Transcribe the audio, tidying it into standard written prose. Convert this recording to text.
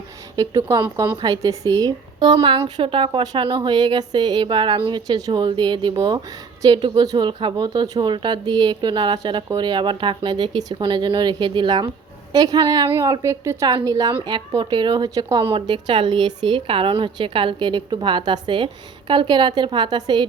একটু কম কম খাইতেছি। তো মাংসটা কষানো হয়ে গেছে, এবার আমি হচ্ছে ঝোল দিয়ে দিব, যেটুকু ঝোল খাবো। তো ঝোলটা দিয়ে একটু নাড়াচাড়া করে আবার ঢাকনা দিয়ে কিছুক্ষণের জন্য রেখে দিলাম। এখানে আমি অল্প একটু চাল নিলাম, এক পটেরও হচ্ছে কম অর্ধেক চাল নিয়েছি, কারণ হচ্ছে কালকের একটু ভাত আছে, কালকে রাতের ভাত আছে।